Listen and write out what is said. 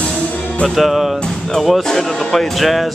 But I was scheduled to play jazz.